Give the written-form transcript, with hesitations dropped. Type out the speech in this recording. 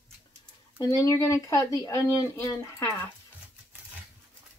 And then you're going to cut the onion in half.